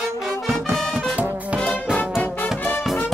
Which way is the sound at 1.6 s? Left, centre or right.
Centre.